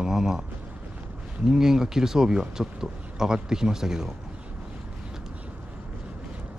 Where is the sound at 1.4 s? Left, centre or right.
Centre.